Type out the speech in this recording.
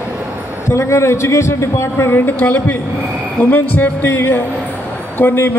Telangana education department రెండు కలిపి women safety కొన్ని.